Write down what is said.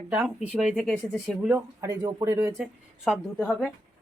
ডাং পিসি বাড়ি থেকে এসেছে সেগুলো, আর এই যে ওপরে রয়েছে সব ধুতে হবে।